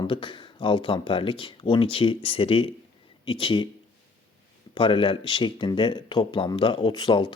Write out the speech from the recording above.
6 amperlik 12 seri 2 paralel şeklinde toplamda 36.